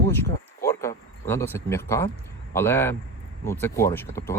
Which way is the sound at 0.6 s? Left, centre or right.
Centre.